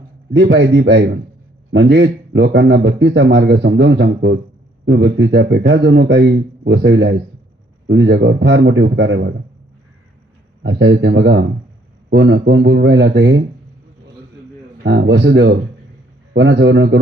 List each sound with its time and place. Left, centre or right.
0.3 s speech: right
10.6 s speech: right
14.8 s speech: right